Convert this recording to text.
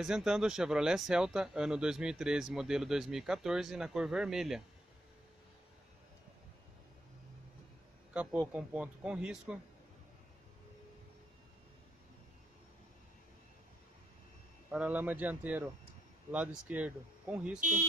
Apresentando o Chevrolet Celta, ano 2013, modelo 2014, na cor vermelha. Capô com ponto com risco. Paralama dianteiro, lado esquerdo, com risco.